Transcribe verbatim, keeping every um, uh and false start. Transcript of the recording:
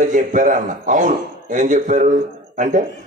చెప్పారా అన్న. అవును. ఏం చెప్పారు అంటే?